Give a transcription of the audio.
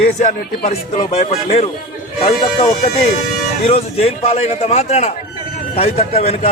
కేసీఆర్ ఎట్టి పరిస్థితుల్లో భయపడలేరు. కవితక్క ఒక్కటి ఈరోజు జైలు పాలైనంత మాత్రాన కవితక్క వెనుక.